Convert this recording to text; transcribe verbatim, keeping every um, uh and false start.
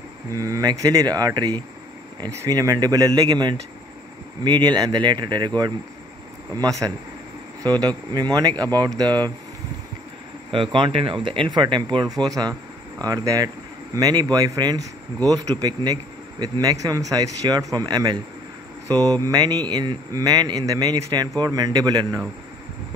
Maxillary artery and sphenomandibular ligament, medial and the lateral pterygoid muscle. So the mnemonic about the uh, content of the infratemporal fossa are that many boyfriends goes to picnic with maximum size shirt from M L. So many in man in the many stand for mandibular nerve.